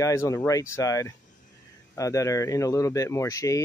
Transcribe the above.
Guys on the right side that are in a little bit more shade.